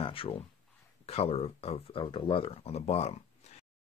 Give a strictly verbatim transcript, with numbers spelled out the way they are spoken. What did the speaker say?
Natural color of, of, of the leather on the bottom.